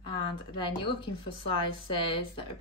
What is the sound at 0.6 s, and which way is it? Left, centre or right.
A woman's voice, centre.